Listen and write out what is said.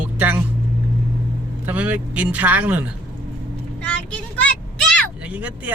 กจัง ทำไมไม่กินช้างนู่นน่ะ อยากกินก๋วยเตี๋ยว อยากกินก๋วยเตี๋ยว